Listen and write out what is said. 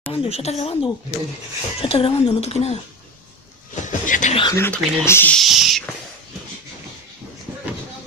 Grabando, ya está grabando. Ya está grabando, no toque nada. Ya está grabando, no toque nada. Shh.